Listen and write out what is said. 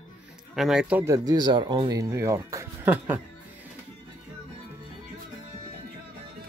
And I thought that these are only in New York.